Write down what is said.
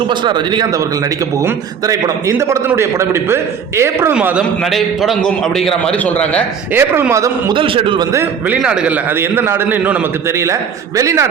Super star Rajinikanth அவர்கள் நடிக்க போகும் திரைப்படம். இந்த படத்தினுடைய படப்பிடிப்பு ஏப்ரல் மாதம் தொடங்கும் அப்படிங்கிற மாதிரி சொல்றாங்க. ஏப்ரல் மாதம் முதல் ஷெட்யூல் வந்து வெளிநாடுகளில், அது எந்த நாடுன்னு இன்னும் நமக்கு தெரியல, வெளிநாட்டில்.